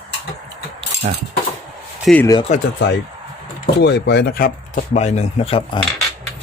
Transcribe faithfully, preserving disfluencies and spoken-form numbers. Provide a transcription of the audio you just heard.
อ่ะ ที่เหลือก็จะใส่ ถ้วยไปนะครับสักใบหนึ่งนะครับอ่า